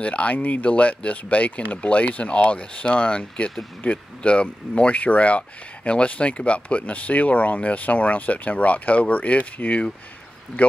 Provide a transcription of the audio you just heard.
That I need to let this bake in the blazing August sun, get the moisture out, and let's think about putting a sealer on this somewhere around September, October if you go.